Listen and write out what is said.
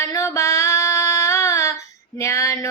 Dnyanoba.